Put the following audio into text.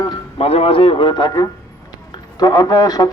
মাঝে মাঝেই হয়ে থাকে, তো আপনারা।